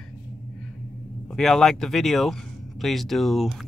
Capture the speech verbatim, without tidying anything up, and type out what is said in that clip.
If y'all like the video, please do.